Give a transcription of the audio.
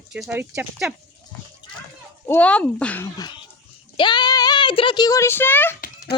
Sorry, চাপ চাপ। ও বাবা, এই, এই, এই, তোরা কি করিস রে?